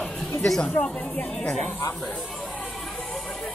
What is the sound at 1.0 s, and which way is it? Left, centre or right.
Speech, left.